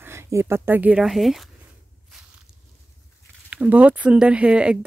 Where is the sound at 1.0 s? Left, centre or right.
Centre.